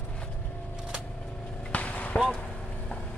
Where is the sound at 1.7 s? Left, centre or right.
Left.